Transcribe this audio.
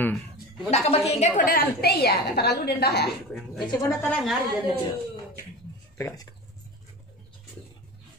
Ndak ka bakiga ko den ante ya, ndak talalu den dah ya. Ya, cubo nak tarang hari den tadi. Tegak sikit.